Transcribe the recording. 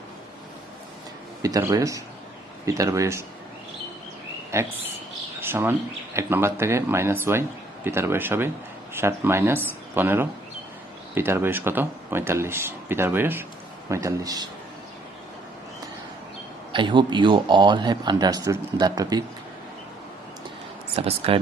পিতার বয়স এক্স সমান 1 নম্বর থেকে মাইনাস ওয়াই, পিতার বয়স হবে 60 মাইনাস 15, পিতার বয়স কত? 45। পিতার বয়স 45। I hope you all have understood the topic. Subscribe.